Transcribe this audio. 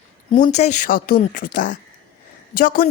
মন চায় স্বতন্ত্রতা। যখন।